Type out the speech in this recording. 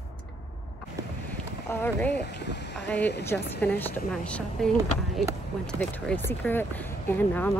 All right, I just finished my shopping. I went to Victoria's Secret and now I'm